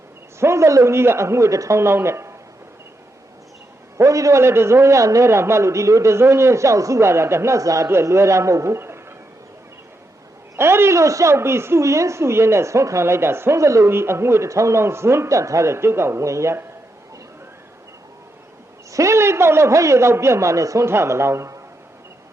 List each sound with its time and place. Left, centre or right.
0.3 s a woman's voice: right
3.9 s a woman's voice: right
10.6 s a woman's voice: right
18.9 s a woman's voice: right